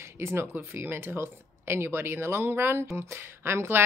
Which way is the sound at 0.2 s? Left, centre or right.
Right.